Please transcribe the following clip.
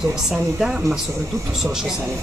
Sanità, ma soprattutto sociosanità.